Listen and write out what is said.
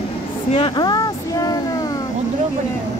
Siya, Siana.